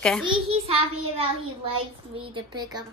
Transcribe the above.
Okay. See, he's happy about he likes me to pick up.